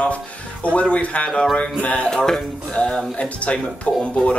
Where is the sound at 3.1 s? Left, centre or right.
Left.